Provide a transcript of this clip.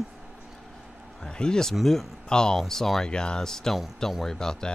He just moved. Oh, sorry guys. Don't worry about that.